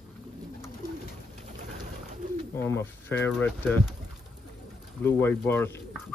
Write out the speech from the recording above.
One of my favorite blue-white bars.